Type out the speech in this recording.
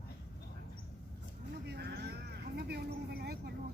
ของนาเบลลงไป100 กว่าโล